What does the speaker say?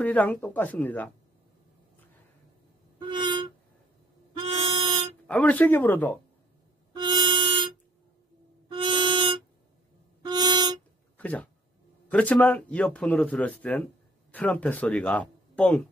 소리랑 똑같습니다. 아무리 세게 불어도 그죠? 그렇지만 이어폰으로 들었을 땐 트럼펫 소리가 뻥.